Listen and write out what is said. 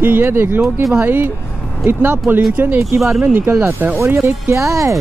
कि ये देख लो कि भाई इतना पोल्यूशन एक ही बार में निकल जाता है। और ये क्या है?